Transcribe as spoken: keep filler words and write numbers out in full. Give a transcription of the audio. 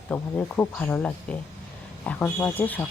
তোমাদের খুব ভালো লাগবে। এখন বাজে।